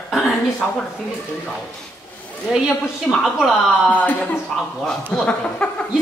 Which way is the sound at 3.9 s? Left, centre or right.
Left.